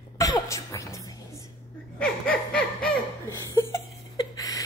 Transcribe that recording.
Ouch! Right in the face.